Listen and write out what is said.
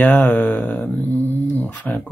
Enfin,